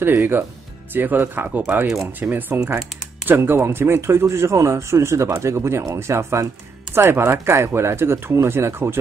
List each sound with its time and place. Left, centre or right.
0.2 s speech: right